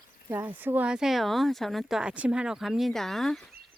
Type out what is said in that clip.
자, 수고하세요. 저는 또 아침 하러 갑니다.